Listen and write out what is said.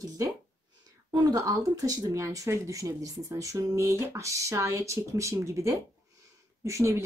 Onu da aldım taşıdım. Yani şöyle düşünebilirsiniz. Hani şu N'yi aşağıya çekmişim gibi de düşünebilirsiniz.